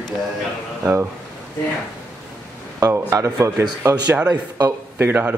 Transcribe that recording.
Oh. Damn. Oh, out of focus. Oh shit, how do I oh, figured out how to